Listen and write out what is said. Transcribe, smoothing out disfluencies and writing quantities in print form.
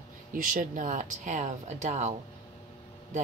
You should not have a doll that